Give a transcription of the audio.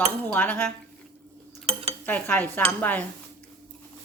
องหัวนะคะ ใส่ไข่3 ใบ